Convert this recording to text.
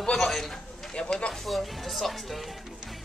Cotton. Yeah, but not for the socks though.